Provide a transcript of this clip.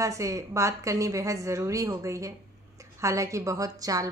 से बात करनी बेहद ज़रूरी हो गई है। हालांकि बहुत चाल।